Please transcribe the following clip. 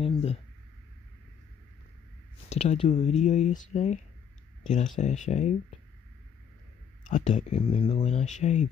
Remember. Did I do a video yesterday? Did I say I shaved? I don't remember when I shaved.